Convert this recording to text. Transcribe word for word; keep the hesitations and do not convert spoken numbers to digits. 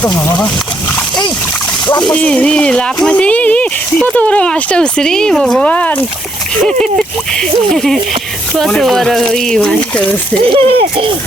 লাফ মারছে, কত বড় মাছটা হচ্ছে রে ভগবান, কত বড় এই মাছটা হচ্ছে।